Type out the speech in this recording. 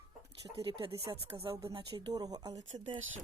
4,50 сказав би, наче й дорого, але це дешево.